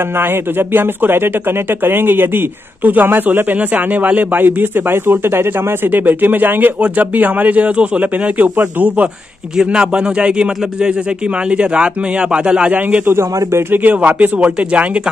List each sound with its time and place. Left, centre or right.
0.1 s speech: right
9.6 s a man's voice: centre
13.0 s a man's voice: right
13.7 s speech: right